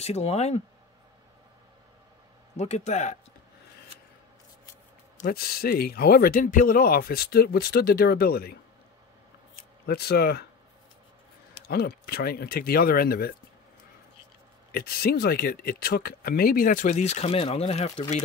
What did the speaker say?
See the line? Look at that. Let's see. However, it didn't peel it off. It withstood the durability. Let's, I'm going to try and take the other end of it. It seems like it took, maybe that's where these come in. I'm going to have to read